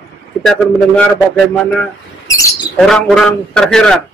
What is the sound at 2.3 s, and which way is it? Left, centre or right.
Speech, centre.